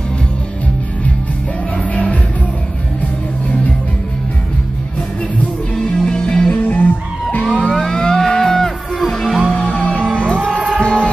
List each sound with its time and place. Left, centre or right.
5.9 s music: left
6.5 s music: left
7.4 s vehicle: left
7.7 s music: centre
9.5 s music: left